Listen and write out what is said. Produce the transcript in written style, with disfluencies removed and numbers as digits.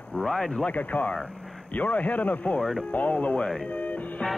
Rides like a car. You're ahead in a Ford all the way.